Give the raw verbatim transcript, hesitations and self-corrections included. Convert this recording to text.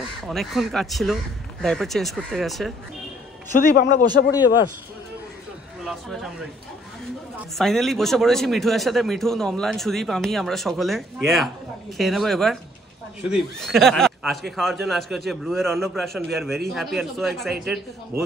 অনেকক্ষণ কাঁদছিল, diaper change করতে গেছে। সুদীপ, আমরা বসে পড়ি এবার। ফাইনালি বসে পড়েছি মিঠুনের সাথে। মিঠুন, অম্লান, সুদীপ, আমি, আমরা সকলে খেয়ে নেবো এবার। সুদীপ, আজকে খাওয়ার জন্য আজকে হচ্ছে ব্লু এর অন্নপ্রাশন। We are very happy and so excited.